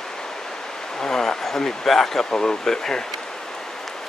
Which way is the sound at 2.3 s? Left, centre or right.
Left.